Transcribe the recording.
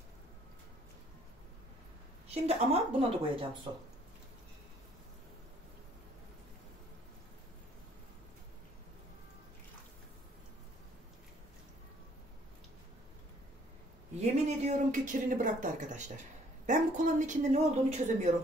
Şimdi ama buna da koyacağım su. Yemin ediyorum ki kirini bıraktı arkadaşlar. Ben bu kolanın içinde ne olduğunu çözemiyorum.